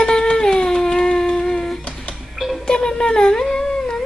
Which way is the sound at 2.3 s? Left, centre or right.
Centre.